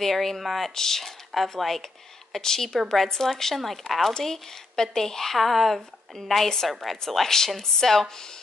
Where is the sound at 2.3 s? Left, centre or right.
Centre.